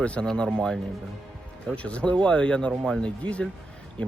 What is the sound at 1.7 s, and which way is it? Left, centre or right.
Speech, left.